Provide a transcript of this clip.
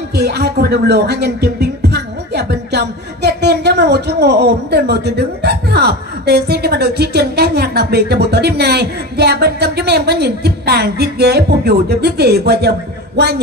Chị ai còn đồng lộ hãy nhanh chân tiến thẳng vào bên trong và tìm cho mình một chỗ ngồi ổn định, một chỗ đứng thích hợp để xem cho mình được chương trình ca nhạc đặc biệt trong buổi tối đêm nay. Và bên trong chúng em có những chiếc bàn, chiếc ghế phục vụ cho quý vị qua.